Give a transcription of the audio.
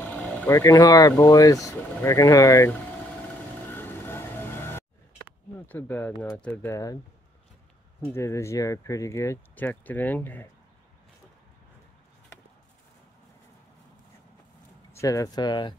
Working hard, boys. Working hard. Not too bad, not too bad. Did his yard pretty good. Checked it in. Instead of